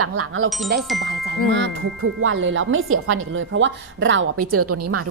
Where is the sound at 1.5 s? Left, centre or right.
Right.